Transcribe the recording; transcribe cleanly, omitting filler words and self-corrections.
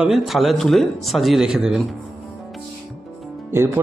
থালায় তুলে সাজিয়ে রেখে দেবেন। এরপর।